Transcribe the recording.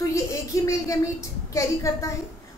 तो ये एक ही male gamete carry करता है।